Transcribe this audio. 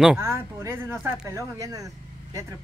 No. Ah, por eso no está pelón, viene de otro.